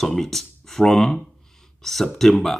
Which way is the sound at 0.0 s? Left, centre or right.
Centre.